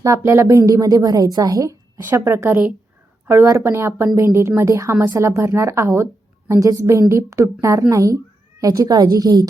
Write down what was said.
आपल्याला भेंडीमध्ये भरायचा आहे. अशा प्रकारे हळुवारपणे आपण भेंडीमध्ये हा मसाला भरणार आहोत, म्हणजेच भेंडी तुटणार नाही याची काळजी घ्यायची.